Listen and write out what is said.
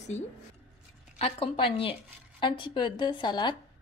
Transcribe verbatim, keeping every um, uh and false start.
Accompagné un petit peu de salade.